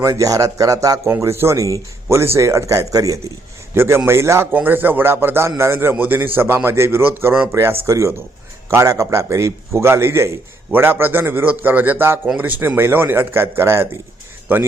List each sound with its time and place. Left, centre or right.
0.0 s speech: right
1.1 s speech: right
3.8 s speech: right
4.5 s a man's voice: right